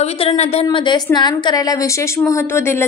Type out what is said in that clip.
पवित्र नद्यांमध्ये स्नान करायला विशेष महत्त्व दिलं.